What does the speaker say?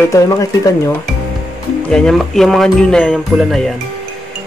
Ito ay makikita nyo, yan, yung mga new na yan, yung pula na yan.